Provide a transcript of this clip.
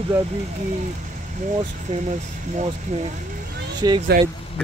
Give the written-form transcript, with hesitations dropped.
Dhabi की most famous mask में शेख जायद।